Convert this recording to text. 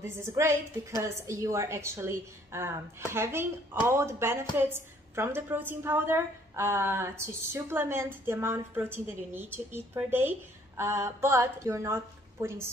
This is great because you are actually having all the benefits from the protein powder to supplement the amount of protein that you need to eat per day, but you're not putting